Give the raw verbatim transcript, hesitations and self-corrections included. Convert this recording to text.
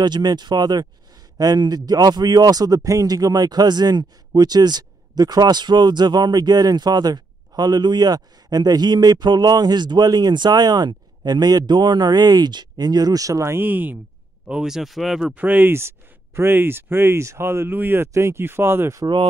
Judgment, Father, and offer you also the painting of my cousin, which is the crossroads of Armageddon, Father. Hallelujah. And that he may prolong his dwelling in Zion and may adorn our age in Jerusalem. Always and forever. Praise, praise, praise. Hallelujah. Thank you, Father, for all.